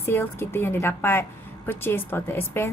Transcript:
Sales kita yang dia dapat, purchase, total expense.